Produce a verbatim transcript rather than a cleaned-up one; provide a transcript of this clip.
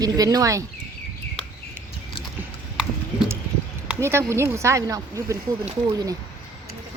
กินเป็นหน่วย มีทั้งผู้หญิงผู้ชายพี่น้องอยู่เป็นคู่เป็นคู่อยู่นี่